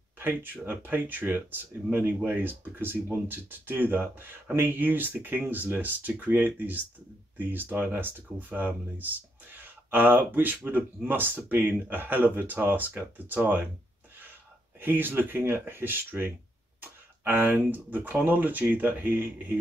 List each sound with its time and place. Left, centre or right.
0.2 s speech: right
14.8 s speech: right